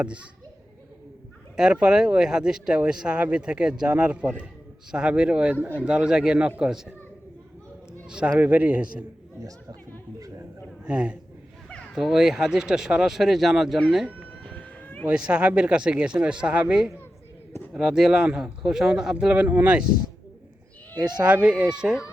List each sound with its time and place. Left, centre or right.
1.5 s speech: centre
8.0 s a man's voice: centre
8.4 s a man's voice: right
9.4 s speech: right
10.2 s a sound: right
10.8 s speech: centre
14.4 s cat: centre
15.1 s speech: centre
21.2 s speech: centre